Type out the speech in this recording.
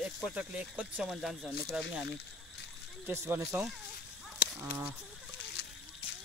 एकपटकले कतिसम्म जान्छ भन्ने कुरा पनि हामी टेस्ट गर्नेछौँ।